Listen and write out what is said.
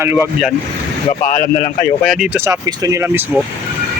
Luwag dyan, paalam na lang kayo. Kaya dito sa pwesto nila mismo,